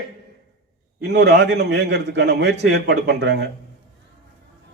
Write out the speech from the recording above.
இன்னொரு ஆதீனம் இயங்கிறதுக்கான முயற்சியை ஏற்பாடு பண்றாங்க.